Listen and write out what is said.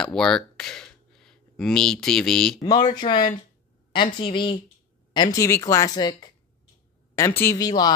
Network, MeTV, Motor Trend, MTV, MTV Classic, MTV Live.